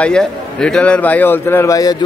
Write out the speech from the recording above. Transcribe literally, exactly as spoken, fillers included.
भाई है, रिटेलर भाई है, होलसेलर भाई है। जो।